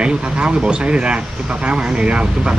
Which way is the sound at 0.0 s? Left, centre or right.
Right.